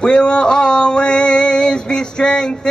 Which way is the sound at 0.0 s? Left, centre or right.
Left.